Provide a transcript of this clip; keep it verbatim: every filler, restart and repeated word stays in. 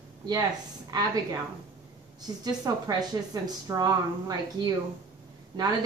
Yes, Abigail. She's just so precious and strong, like you. Not a